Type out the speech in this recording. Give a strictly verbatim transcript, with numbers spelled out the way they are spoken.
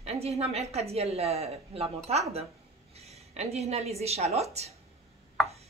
عندي هنا معلقه ديال la moutarde، عندي هنا les échalotes.